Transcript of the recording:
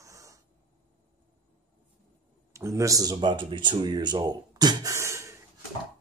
And this is about to be 2 years old.